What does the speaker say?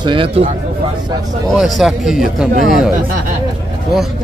Ó, essa aqui também, ó. Ó.